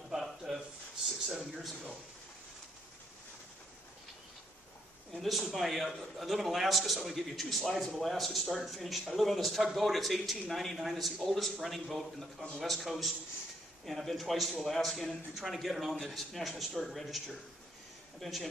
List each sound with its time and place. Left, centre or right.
0.1 s a sound: centre
5.1 s a man's voice: centre
18.2 s a man's voice: centre